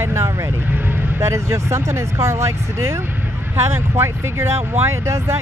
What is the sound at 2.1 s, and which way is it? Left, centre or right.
Speech, right.